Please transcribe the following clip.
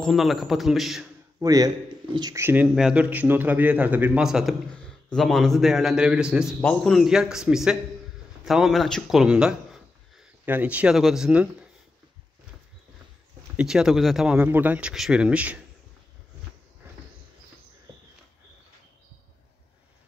Balkonlarla kapatılmış. Buraya 3 kişinin veya 4 kişinin oturabileceği tarzda bir masa atıp zamanınızı değerlendirebilirsiniz. Balkonun diğer kısmı ise tamamen açık konumunda. Yani iki yatak odasına tamamen buradan çıkış verilmiş.